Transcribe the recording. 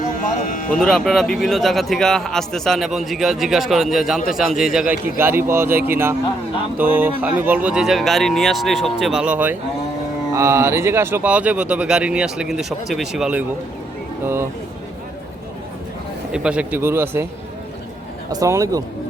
বন্ধুরা, আপনারা বিভিন্ন জায়গা থেকে আসতে চান এবং জিজ্ঞাসা করেন যে জানতে চান যে এই জায়গায় কি গাড়ি পাওয়া যায় কি না, তো আমি বলবো যে জায়গায় গাড়ি নিয়ে আসলেই সবচেয়ে ভালো হয়। আর এই জায়গায় আসলে পাওয়া যাবে, তবে গাড়ি নিয়ে আসলে কিন্তু সবচেয়ে বেশি ভালো হইব। তো এই পাশে একটি গরু আছে। আসসালামু আলাইকুম।